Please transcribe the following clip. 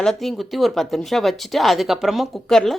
எல்லாத்தையும் குத்தி ஒரு 10 நிமிஷம் வச்சுட்டு அதுக்கப்புறமா குக்கரில்.